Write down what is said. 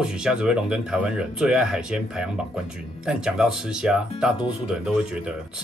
或许虾子会荣登台湾人最爱海鲜排行榜冠军。但讲到吃虾，大多数的人都会觉得吃。